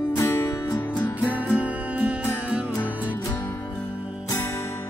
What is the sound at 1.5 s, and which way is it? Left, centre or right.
Music, centre.